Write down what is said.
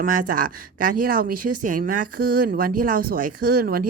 มาจากการที่เรามีชื่อเสียงมากขึ้น วันที่เราสวยขึ้นวันที่